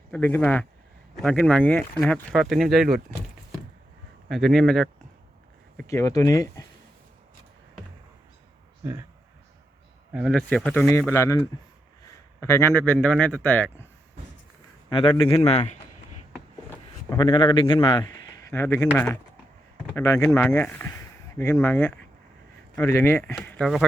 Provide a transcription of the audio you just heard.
ก็ดึงขึ้นมา ดันขึ้นมาอย่างนี้นะครับเพราะตัวนี้มันจะได้หลุด ตัวนี้มันจะ เกี่ยวกับตัวนี้ มันจะเสียบเข้าตรงนี้เวลานั้น ใครงั้นไม่เป็นแต่มันจะแตก ต้องดึงขึ้นมา บางคนก็เราก็ดึงขึ้นมานะครับดึงขึ้นมา ดันขึ้นมาเงี้ย ดึงขึ้นมาเงี้ย เอาจากนี้เราก็